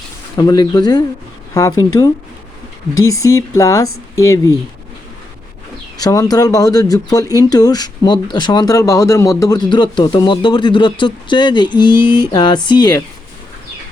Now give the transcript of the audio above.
আমরা লিখবো যে half into DC plus AB, সমান্তরাল বাহুদের যোগফল ইন্টু সমান্তরাল বাহুদের মধ্যবর্তী দূরত্ব। তো মধ্যবর্তী দূরত্ব হচ্ছে যে CF।